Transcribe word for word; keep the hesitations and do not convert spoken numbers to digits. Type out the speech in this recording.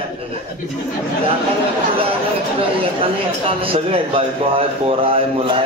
सगळे आहेत, बायको आहे, पोरं आहे, मुलं आहे.